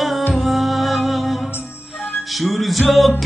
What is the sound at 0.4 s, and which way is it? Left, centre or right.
Music, centre.